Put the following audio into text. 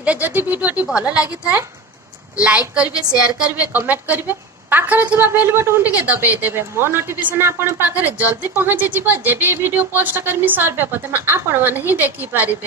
ଯଦି ଭିଡ଼ିଓଟି ଭଲ ଲାଗିଥାଏ, ଲାଇକ୍ କରିବେ, ସେୟାର କରିବେ, କମେଣ୍ଟ କରିବେ, ପାଖରେ ଥିବା ବେଲ୍ ବଟନ୍ ଟିକେ ଦବେଇ ଦେବେ। ମୋ ନୋଟିଫିକେସନ ଆପଣଙ୍କ ପାଖରେ ଜଲ୍ଦି ପହଞ୍ଚିଯିବ। ଯେବେ ଏ ଭିଡ଼ିଓ ପୋଷ୍ଟ କରିବି, ସର୍ବପ୍ରଥମେ ଆପଣମାନେ ହିଁ ଦେଖିପାରିବେ।